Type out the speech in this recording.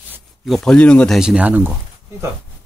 이거 벌리는 거 대신에 하는 거. 그러니까.